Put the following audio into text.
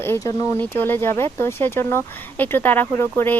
এই জন্য উনি চলে যাবে। তো সেজন্য একটু তাড়াহুড়ো করে।